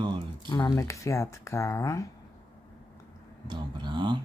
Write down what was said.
Mamy kwiatka. Dobra.